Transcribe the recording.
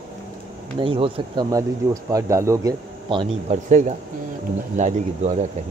नहीं हो सकता। मान लीजिए उस पार डालोगे, पानी बरसेगा नाली के द्वारा कहीं।